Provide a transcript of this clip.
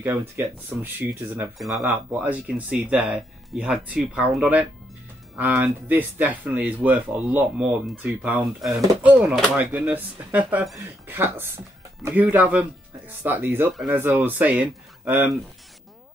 Going to get some shooters and everything like that. But as you can see there, you had £2 on it, and this definitely is worth a lot more than £2. Oh, not my goodness. Cats, who'd have them? Let's stack these up. And as I was saying,